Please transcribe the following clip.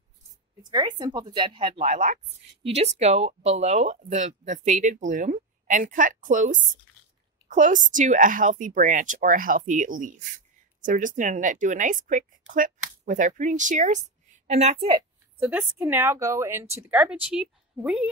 It's very simple to deadhead lilacs. You just go below the faded bloom and cut close to a healthy branch or a healthy leaf. So we're just going to do a nice quick clip with our pruning shears, and that's it. So this can now go into the garbage heap. We